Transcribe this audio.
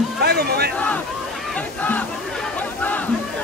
最後もめ。